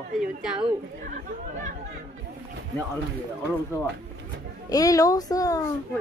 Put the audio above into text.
Ý lú xưa.